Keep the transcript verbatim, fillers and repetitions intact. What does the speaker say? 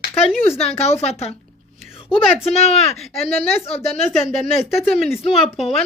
Ka news na nka wofata. Wobɛtena hɔ a, and the next of the next and the next thirty minutes no wapɔn.